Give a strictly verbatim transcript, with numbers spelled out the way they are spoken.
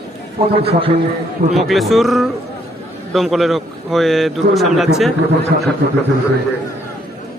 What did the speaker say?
প্রথম শটে। মোকলেসুর ডোমকলের হয়ে দুর্গ সামলাচ্ছে। প্রথম শটে চলতে চলতে।